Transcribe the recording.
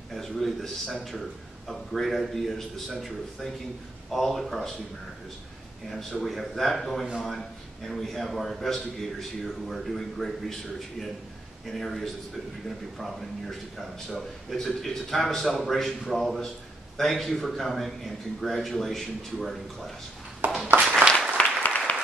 As really the center of great ideas, the center of thinking all across the Americas. And so we have that going on, and we have our investigators here who are doing great research in areas that are going to be prominent in years to come. So it's a time of celebration for all of us. Thank you for coming, and congratulations to our new class.